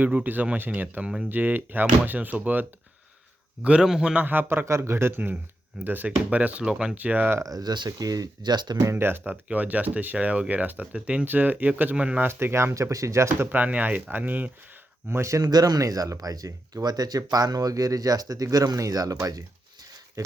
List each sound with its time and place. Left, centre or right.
0.0 s speech: right; by 4.1 s centre
4.1 s speech: right
4.6 s speech: right; by 6.9 s centre
6.9 s speech: right
7.4 s speech: right
8.9 s speech: right
12.3 s speech: right
12.7 s speech: right
13.5 s speech: right
15.1 s speech: right
15.4 s speech: right